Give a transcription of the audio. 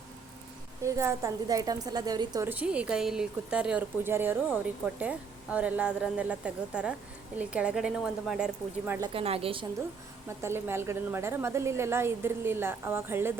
ಈಗ ತಂದಿದ್ದ ಐಟಮ್ಸ್ ಎಲ್ಲ ದೇವ್ರಿಗೆ ತೋರಿಸಿ ಈಗ ಇಲ್ಲಿ ಕೂತಾರ್ರಿ ಅವರು ಪೂಜಾರಿಯವರು, ಅವ್ರಿಗೆ ಕೊಟ್ಟೆ. ಅವರೆಲ್ಲ ಅದರಂದೆಲ್ಲ ತೆಗೋತಾರ. ಇಲ್ಲಿ ಕೆಳಗಡೆನೂ ಒಂದು ಮಾಡ್ಯಾರ ಪೂಜೆ ಮಾಡ್ಲಕ್ಕ ನಾಗೇಶಂದು, ಮತ್ತು ಅಲ್ಲಿ ಮೇಲ್ಗಡೆನೂ ಮಾಡ್ಯಾರ. ಮೊದಲು ಇಲ್ಲೆಲ್ಲ ಇದ್ದಿರಲಿಲ್ಲ, ಅವಾಗ ಹಳ್ಳದ.